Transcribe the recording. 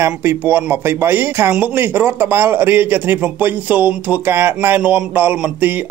2023ខាងមុខនេះ រដ្ឋបាលរាជធានីភ្នំពេញសូមធ្វើការណែនាំដល់មន្ទីរ